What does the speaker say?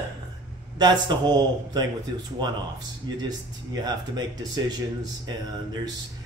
That's the whole thing with these one-offs. You have to make decisions, and there's